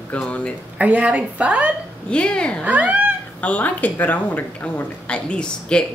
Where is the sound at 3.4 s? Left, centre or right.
Centre.